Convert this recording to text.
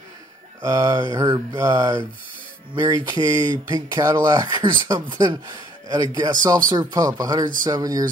Her Mary Kay pink Cadillac or something at a self-serve pump, 107 years.